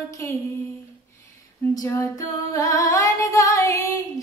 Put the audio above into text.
যত গান গাই।